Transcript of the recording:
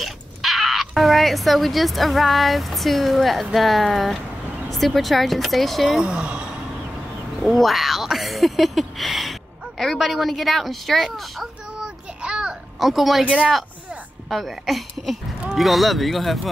We just arrived to the supercharging station. Wow. Everybody want to get out and stretch? Uncle want to get out. Uncle want to get out? Yeah. Okay. You going to love it. You going to have fun.